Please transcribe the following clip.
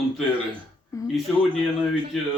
Волонтери. І сьогодні я навіть